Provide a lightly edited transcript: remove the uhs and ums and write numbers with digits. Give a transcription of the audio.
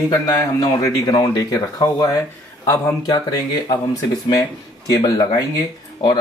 नहीं करना है, हमने ऑलरेडी ग्राउंड देके रखा हुआ है। अब हम क्या करेंगे, अब हम सिर्फ इसमें केबल लगाएंगे और।